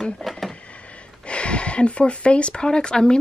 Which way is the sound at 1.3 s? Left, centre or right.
Left.